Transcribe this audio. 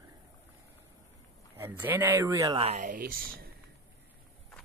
And then I realize.